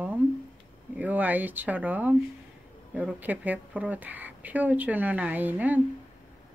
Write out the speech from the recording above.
요 아이처럼 이렇게 100% 다 피워주는 아이는.